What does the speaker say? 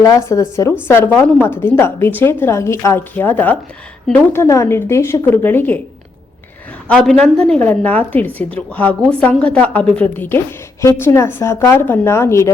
ಎಲ್ಲ ಸದಸ್ಯರು ಸರ್ವಾನುಮತದಿಂದ ವಿಜೇತರಾಗಿ ಆಯ್ಕೆಯಾದ ನೂತನ ನಿರ್ದೇಶಕರುಗಳಿಗೆ ಅಭಿನಂದನೆಗಳನ್ನು ತಿಳಿಸಿದರು ಹಾಗೂ ಸಂಘದ ಅಭಿವೃದ್ಧಿಗೆ ಹೆಚ್ಚಿನ ಸಹಕಾರವನ್ನ.